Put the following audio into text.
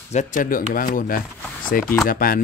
Rất chất lượng cho bác luôn đây. Seki Japan.